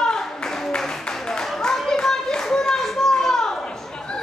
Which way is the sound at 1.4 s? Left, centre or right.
Centre.